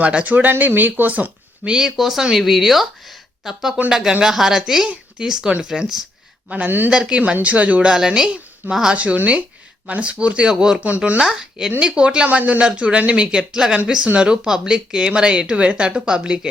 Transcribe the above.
చూడండి, మీకోసం ఈ వీడియో. తప్పకుండా గంగాహారతి తీసుకోండి ఫ్రెండ్స్. మనందరికీ మంచిగా చూడాలని మహాశివుని మనస్ఫూర్తిగా కోరుకుంటున్నా. ఎన్ని కోట్ల మంది ఉన్నారు చూడండి, మీకు ఎట్లా కనిపిస్తున్నారు. పబ్లిక్ కెమెరా ఎటు పెడతాటు పబ్లికే.